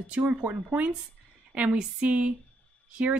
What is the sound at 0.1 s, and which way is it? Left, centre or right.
A woman's voice, right.